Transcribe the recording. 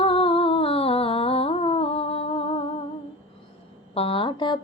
పాట.